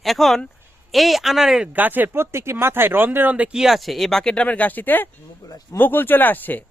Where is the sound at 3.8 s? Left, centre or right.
Centre.